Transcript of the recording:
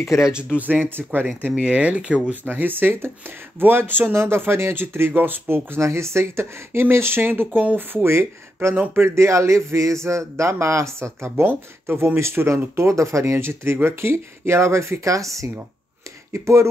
Xícara é de 240 ml, que eu uso na receita. Vou adicionando a farinha de trigo aos poucos na receita e mexendo com o fouet para não perder a leveza da massa, tá bom? Então, vou misturando toda a farinha de trigo aqui e ela vai ficar assim, ó. E por